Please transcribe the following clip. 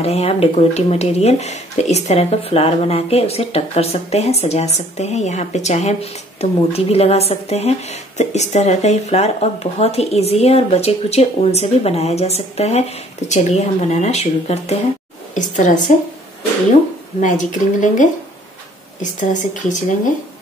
रहे हैं आप डेकोरेटिव मटेरियल, तो इस तरह का फ्लावर बना के उसे टक कर सकते हैं, सजा सकते हैं। यहाँ पे चाहे तो मोती भी लगा सकते हैं। तो इस तरह का ये फ्लावर और बहुत ही इजी है और बचे कुचे ऊन से भी बनाया जा सकता है। तो चलिए हम बनाना शुरू करते हैं। इस तरह से यूं मैजिक रिंग लेंगे, इस तरह से खींच लेंगे।